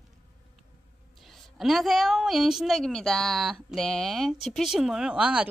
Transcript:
안녕하세요, 연신덕입니다. 네, 지피식물 왕아주.